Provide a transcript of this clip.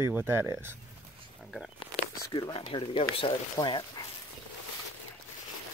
You what that is. I'm going to scoot around here to the other side of the plant.